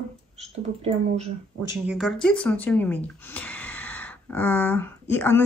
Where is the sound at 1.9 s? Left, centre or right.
Centre.